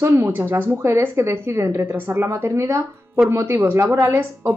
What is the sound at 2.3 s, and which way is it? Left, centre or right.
A woman's voice, right.